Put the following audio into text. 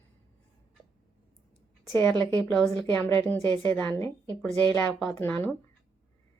చీరలకి బ్లౌజులకి embroidering చేసేదాన్ని, ఇప్పుడు చేయలేకపోతున్నాను.